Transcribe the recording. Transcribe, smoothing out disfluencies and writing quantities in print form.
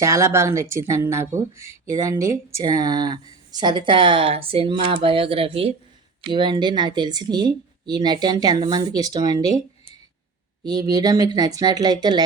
చాలా బాగా నచ్చిందండి నాకు. ఇదండి సరిత సినిమా బయోగ్రఫీ. ఇవండి నాకు తెలిసినవి. ఈ నటి అంటే ఎంతమందికి ఇష్టం అండి. ఈ వీడియో మీకు నచ్చినట్లయితే.